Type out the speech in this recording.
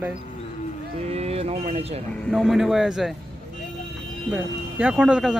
आहे? ते 9 महिन्याचे आहे. 9 महिने वयाचं आहे. बरं, या खोंडाचं काय?